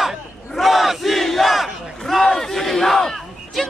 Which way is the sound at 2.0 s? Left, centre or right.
Centre.